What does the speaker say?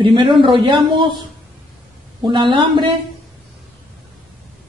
Primero enrollamos un alambre.